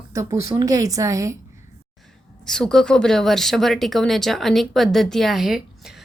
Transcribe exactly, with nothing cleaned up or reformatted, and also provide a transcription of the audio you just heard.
फक्त पुसून घ्यायचं आहे. सुकं खोबरं वर्षभर टिकवण्याच्या अनेक पद्धती आहे.